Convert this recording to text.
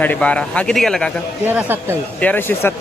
12.5. हा किती गेला काका? 1327. 1300.